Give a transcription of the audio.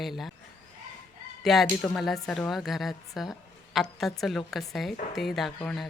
त्याआधी तुम्हाला सर्व घराचं आत्ताचं लुक कसं आहे ते दाखवणार.